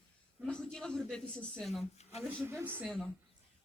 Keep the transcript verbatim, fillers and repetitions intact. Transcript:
Вона хотіла гордитися сином, але живим сином.